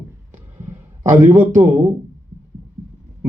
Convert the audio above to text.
ಅದು ಇವತ್ತು.